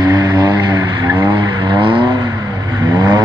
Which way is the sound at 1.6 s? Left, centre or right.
Right.